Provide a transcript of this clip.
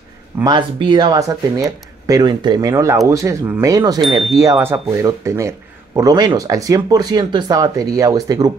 más vida vas a tener, pero entre menos la uses, menos energía vas a poder obtener. Por lo menos al 100% esta batería o este grupo.